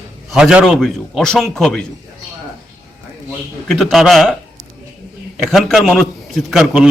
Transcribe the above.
হাজারো অভিযোগ, অসংখ্য অভিযোগ, কিন্তু তারা এখানকার মানুষ চিৎকার করলে।